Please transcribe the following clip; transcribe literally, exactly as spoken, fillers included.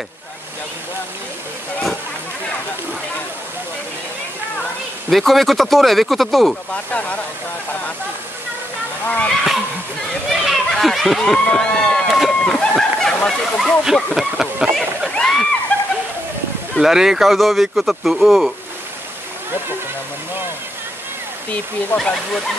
Wiku wiku tetu re, wiku tetu. Farmasi. Farmasi kegobok. Lari kau do wiku tetu. Ya pokoknya meno. T V kok dua.